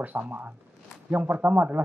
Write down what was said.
Persamaan. Yang pertama adalah